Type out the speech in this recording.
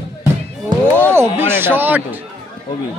ও shot. অভি।